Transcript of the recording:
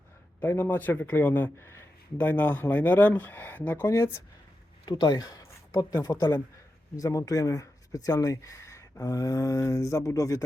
Dynamacie, wyklejone Dynalinerem. Na koniec tutaj pod tym fotelem zamontujemy w specjalnej zabudowie.